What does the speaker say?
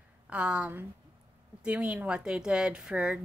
doing what they did for